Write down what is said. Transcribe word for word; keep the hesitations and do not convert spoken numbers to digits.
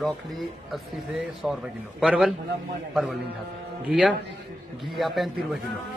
Broccoli अस्सी से सौ रुपए किलो। परवल? परवल नहीं था। घिया? घिया पैंतीस रुपए किलो।